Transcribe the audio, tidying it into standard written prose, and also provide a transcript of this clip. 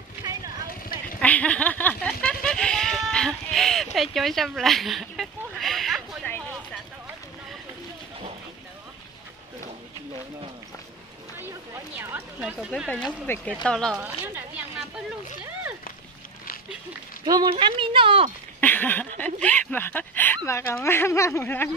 Peb coob tshaj plaws. Lawv kom peb pais nyob pem kev tos los. Mus hlab mij no. Mas qhov maj mus hlab.